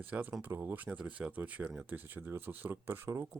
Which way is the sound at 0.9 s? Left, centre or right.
Centre.